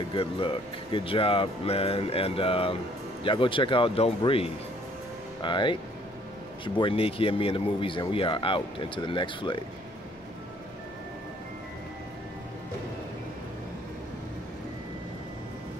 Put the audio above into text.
A good look. Good job, man. And y'all go check out Don't Breathe. All right? It's your boy Neek here, me in the movies, and we are out into the next flick.